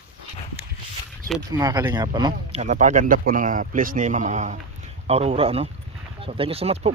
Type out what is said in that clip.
So ito mga kalingap, ano? Napakaganda po ng place ni Ma'am Aurora, ano? So thank you so much po.